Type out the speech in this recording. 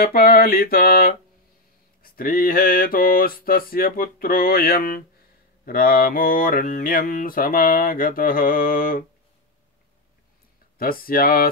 पालिता। स्त्रीहेतोस्तस्य पुत्रोऽयं रामोरण्यं समागतः। तस्या।